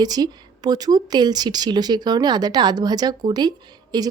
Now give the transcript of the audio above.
প্রচুর তেল ছিটছিল, সে কারণে আদাটা আধ ভাজা করেই এই যে।